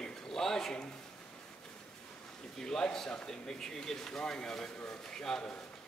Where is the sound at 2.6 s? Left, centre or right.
Centre.